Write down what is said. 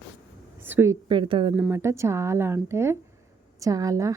Sweet పెడుతుంది అన్నమాట. చాలా అంటే చాలా.